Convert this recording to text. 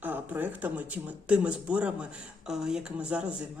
проектами, тими зборами, якими зараз займається.